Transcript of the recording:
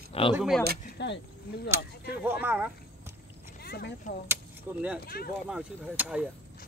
เอา นึกไม่ออก ใช่นึกไม่ออก ชื่อเพราะมากนะ สมัยทอง ต้นเนี้ยชื่อเพราะมากชื่อไทยๆอ่ะ